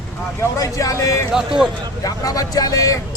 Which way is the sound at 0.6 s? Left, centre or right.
Left.